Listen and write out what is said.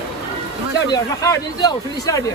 馅饼是哈尔滨最好吃的馅饼。